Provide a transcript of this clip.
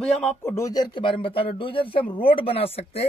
अभी हम आपको डोजर के बारे में बता रहे हैं। डोजर से हम रोड बना सकते हैं।